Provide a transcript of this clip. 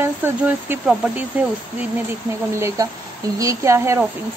जो इसकी प्रॉपर्टीज है उसमें देखने को मिलेगा। ये क्या है, रॉफिंग।